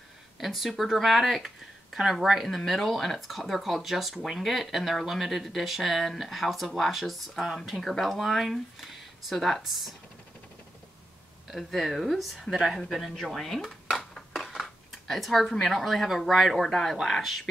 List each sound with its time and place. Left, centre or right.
0.4 s speech: centre
11.5 s speech: centre
13.1 s dishes: centre
15.6 s speech: centre